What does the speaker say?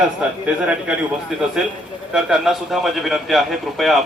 असतात, ते जर या ठिकाणी उपस्थित असेल तर त्यांना सुद्धा माझी विनंती आहे, कृपया.